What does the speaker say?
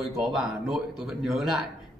Tôi có bà nội tôi vẫn nhớ lại.